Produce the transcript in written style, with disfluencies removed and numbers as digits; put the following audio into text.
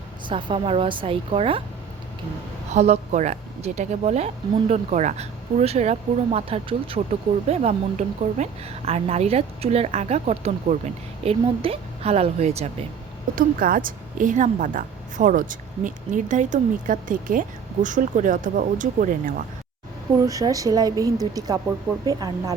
সাফা মারওয়া সাই করা, হলক করা, যেটাকে বলে মুন্ডন করা। পুরুষেরা পুরো মাথার চুল ছোট করবে বা মুন্ডন করবেন, আর নারীরা চুলের আগা কর্তন করবেন। এর মধ্যে হালাল হয়ে যাবে। প্রথম কাজ এহরাম বাঁধা ফরজ। নির্ধারিত মিকাত থেকে গোসল করে অথবা অজু করে নেওয়া। পুরুষরা সেলাইবিহীন দুইটি কাপড় পরবে আর নারী।